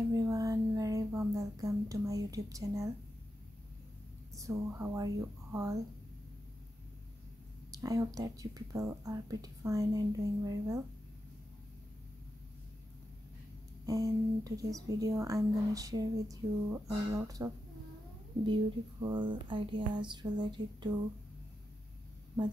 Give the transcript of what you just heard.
Everyone, very warm welcome to my YouTube channel. So how are you all? I hope that you people are pretty fine and doing very well. In today's video I'm gonna share with you a lot of beautiful ideas related to